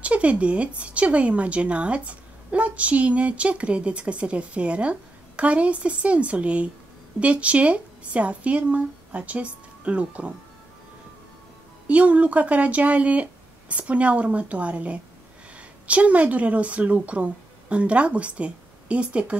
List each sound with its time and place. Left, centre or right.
0.0 s a woman's voice: right
11.9 s a woman's voice: right